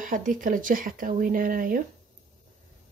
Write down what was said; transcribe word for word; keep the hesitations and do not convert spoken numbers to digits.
Haddii kale jeexa kaa weynaanayo.